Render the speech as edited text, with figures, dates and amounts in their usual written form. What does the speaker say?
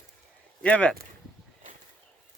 Evet.